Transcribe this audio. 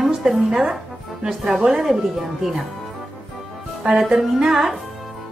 Tenemos terminada nuestra bola de brillantina. Para terminar,